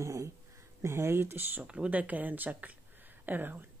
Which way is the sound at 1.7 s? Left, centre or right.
Centre.